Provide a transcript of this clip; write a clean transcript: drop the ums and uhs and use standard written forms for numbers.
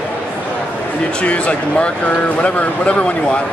And you choose like the marker, whatever one you want.